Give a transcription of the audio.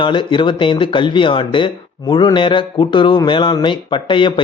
24-25 கல்வி ஆண்டு முழு நேர கூட்டுறவு மேலாண்மை பட்டய.